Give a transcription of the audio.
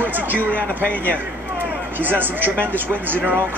To Julianna Peña. She's had some tremendous wins in her own.